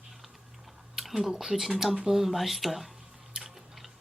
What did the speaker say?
이거 굴 진짬뽕 맛있어요.